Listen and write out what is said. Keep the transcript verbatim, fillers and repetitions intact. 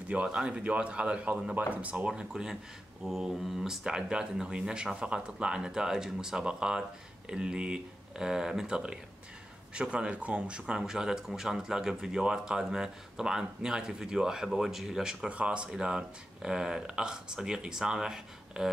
الفيديوهات. أنا فيديوهات هذا الحوض النباتي مصورهن كلهن ومستعدات انه ينشرن، فقط تطلع نتائج المسابقات اللي آه، منتظريها. شكرا لكم وشكرا لمشاهدتكم، وان شاء الله نتلاقى بفيديوهات قادمة. طبعا نهاية الفيديو أحب أوجه إلى شكر خاص إلى الأخ صديقي سامح.